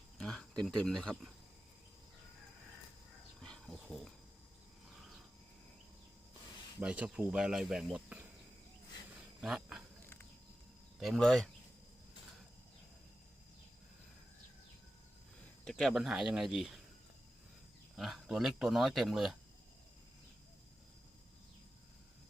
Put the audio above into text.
นะเต็มๆเลยครับ โอ้โห ใบชะพลูใบอะไรแหว่งหมด นะฮะ เต็มเลย จะแก้ปัญหายังไงดี นะตัวเล็กตัวน้อยเต็มเลย